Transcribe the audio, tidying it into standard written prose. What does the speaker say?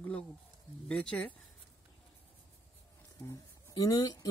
গুলো বেচে। ইনি।